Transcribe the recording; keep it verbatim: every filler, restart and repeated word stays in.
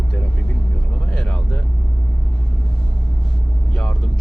Terapi bilmiyorum ama herhalde yardımcı.